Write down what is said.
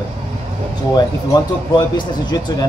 So if you want to grow a business in jiu-jitsu, then